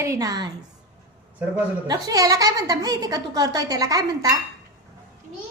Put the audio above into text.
Very nice. सरक बाजूला तर. लक्ष, याला काय म्हणता माहिती का? तू करतोय त्याला काय म्हणता? मी.